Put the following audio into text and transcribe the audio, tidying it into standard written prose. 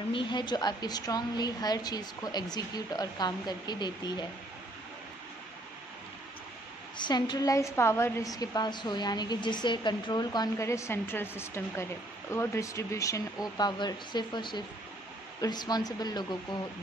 Army है जो आपकी स्ट्रांगली हर चीज़ को एग्जीक्यूट और काम करके देती है। सेंट्रलाइज पावर इसके पास हो, यानी कि जिसे कंट्रोल कौन करे, सेंट्रल सिस्टम करे। वो डिस्ट्रीब्यूशन, वो पावर सिर्फ और सिर्फ रिस्पॉन्सिबल लोगों को।